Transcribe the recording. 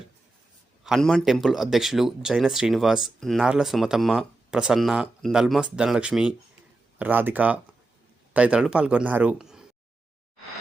Hanuman temple అధ్యక్షులు జైన శ్రీనివాస్, నార్ల సుమతమ్మ, ప్రసన్న, నల్మాస్ ధనలక్ష్మి, రాధిక తదితరులు పాల్గొన్నారు.